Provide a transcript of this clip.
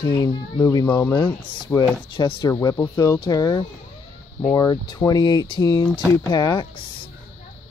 Movie Moments with Chester Whipplefilter. More 2018 2-packs.